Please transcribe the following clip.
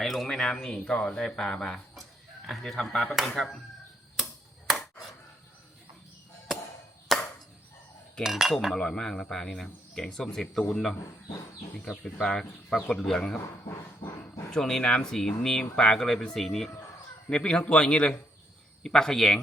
ลงแม่น้ำนี่ก็ได้ปลามา อ่ะเดี๋ยวทำปลาแป๊บนึงครับ แกงส้มอร่อยมากนะปลานี่นะแกงส้มเสร็จตูนเนาะ นี่ครับเป็นปลากดเหลืองครับ ช่วงนี้น้ำสีนี้ปลาก็เลยเป็นสีนี้ ในปิ้งทั้งตัวอย่างนี้เลย นี่ปลาขยง